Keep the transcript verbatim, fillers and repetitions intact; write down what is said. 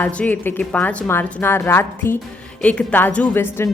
આજે એટલે કે પાંચ માર્ચના રાતથી એક તાજું વેસ્ટર્ન.